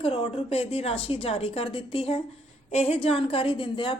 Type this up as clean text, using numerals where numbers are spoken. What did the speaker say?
کروڑ روپے دی راشی جاری کر دتی ہے۔ ایہہ جانکاری دیندیاں۔